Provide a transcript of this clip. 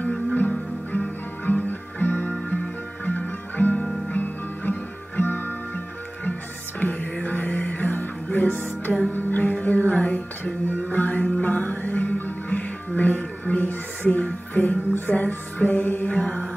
Spirit of wisdom, enlighten my mind, make me see things as they are.